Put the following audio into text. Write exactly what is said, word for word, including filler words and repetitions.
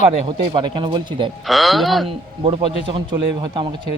পারে, হতেই পারে। কেন বলছি দেখ, তুই যখন বড় পর্যায়ে যখন চলে যাবি, হয়তো আমাকে ছেড়ে।